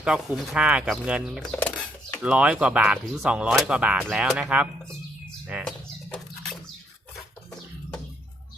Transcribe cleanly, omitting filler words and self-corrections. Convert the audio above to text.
ก็คุ้มค่ากับเงิน100กว่าบาทถึง200กว่าบาทแล้วนะครับ นะ